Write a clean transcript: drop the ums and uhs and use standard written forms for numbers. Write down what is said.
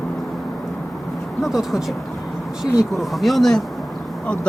No to odchodzimy. Silnik uruchomiony.